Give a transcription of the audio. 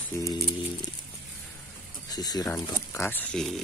Di sisiran bekas di.